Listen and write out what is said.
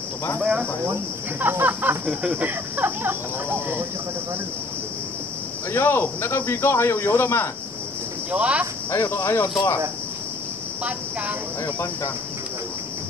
走吧。哎呦，那个 Vigo 还有油的吗？有啊。还有多啊？半缸。还有半缸。